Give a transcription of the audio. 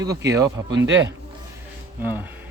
찍을게요. 바쁜데.